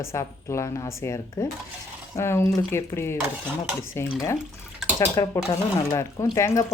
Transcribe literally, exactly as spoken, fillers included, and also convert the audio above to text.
சாப்பிட்லான்னு ஆசையாக இருக்குது. உங்களுக்கு எப்படி விருப்பமோ அப்படி செய்யுங்க. சர்க்கரை போட்டாலும் நல்லாயிருக்கும். தேங்காய்.